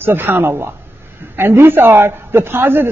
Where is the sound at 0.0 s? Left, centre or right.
Right.